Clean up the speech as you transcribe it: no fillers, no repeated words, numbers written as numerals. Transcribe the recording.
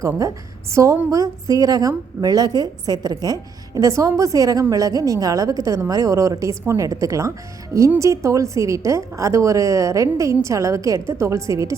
சோம்பு, சீரகம், மிளகு சேர்த்துருக்கேன். இந்த சோம்பு, சீரகம், மிளகு நீங்கள் அளவுக்கு தகுந்த மாதிரி ஒரு ஒரு டீஸ்பூன் எடுத்துக்கலாம். இஞ்சி தோல் சீவிட்டு அது ஒரு 2 இன்ச் அளவுக்கு எடுத்து தோல் சீவிட்டு.